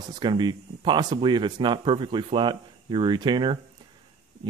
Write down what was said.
It's going to be possibly, if it's not perfectly flat, your retainer.